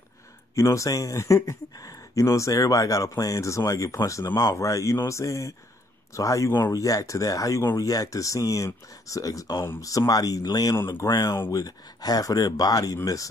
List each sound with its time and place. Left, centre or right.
0.6 s speech: left
9.8 s speech: left
12.9 s speech: left